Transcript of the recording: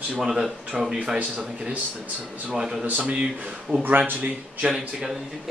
You're one of the 12 new faces, I think it is, that's arrived over the summer. You all gradually gelling together, you think?